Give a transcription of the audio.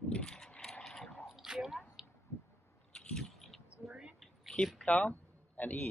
Keep calm and eat.